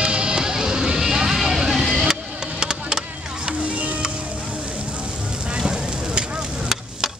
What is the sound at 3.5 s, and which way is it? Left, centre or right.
Music, right.